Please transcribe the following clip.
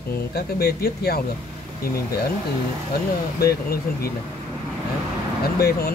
các cái B tiếp theo được. Thì mình phải ấn B cộng lưng chân vịt này. Đấy, ấn B xong ấn.